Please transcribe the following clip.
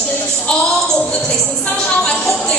All over the place, and somehow I hope they